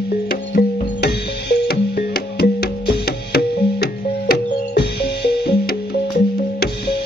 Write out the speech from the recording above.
(no speech)